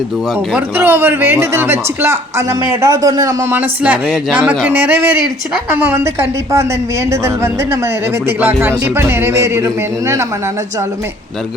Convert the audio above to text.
ஒவ்வொருத்தரும் ஒவ்வொரு வேண்டுதல் வச்சுக்கலாம். நம்ம ஏதாவது ஒன்று நம்ம மனசில் நமக்கு நிறைவேறிடுச்சுன்னா நம்ம வந்து கண்டிப்பாக அந்த வேண்டுதல் வந்து நம்ம நிறைவேற்றிக்கலாம். கண்டிப்பாக நிறைவேறிடும் என்ன நம்ம நினச்சாலுமே. தர்கா.